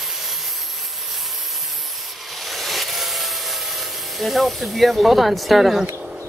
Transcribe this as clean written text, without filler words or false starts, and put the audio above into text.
It helps if you have a little Hold on, start over.